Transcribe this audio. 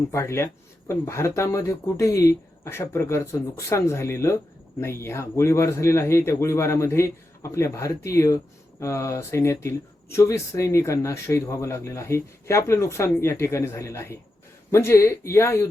पाडल्या, पण भारतामध्ये कुठेही अशा प्रकारचं नुकसान झालेलं नाही. हा गोळीबार झालेला आहे. त्या गोळीबारामध्ये आपल्या भारतीय सैन्यातील 24 सैनिकांना शहीद व्हावं लागलेलं आहे. हे आपलं नुकसान या ठिकाणी झालेलं आहे. म्हणजे या.